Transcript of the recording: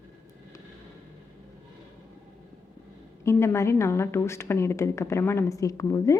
இந்த மாதிரி நல்லா டோஸ்ட் பண்ணி எடுத்ததுக்கப்புறமா நம்ம சேர்க்கும்போது.